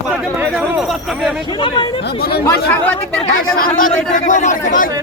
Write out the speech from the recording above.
ভাই, সাংবাদিকদের গায়ে কেন হাত?